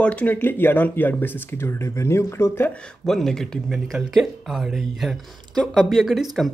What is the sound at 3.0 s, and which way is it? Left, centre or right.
Speech, centre.